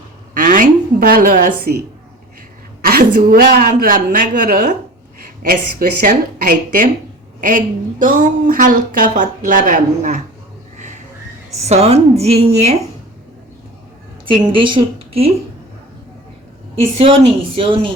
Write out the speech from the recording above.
আঁই ভালো আছি। আজুয়া আঁর রান্নাঘরত special item, একদম হালকা পাতলা রান্না। সন ঝিঙে, চিংড়ি শুটকি, ইচনি, ইচনি।